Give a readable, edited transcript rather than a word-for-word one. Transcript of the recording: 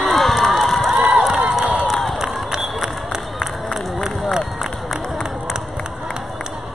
Hey, they're waking up.